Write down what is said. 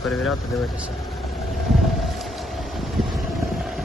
Перевіряти, дивитися.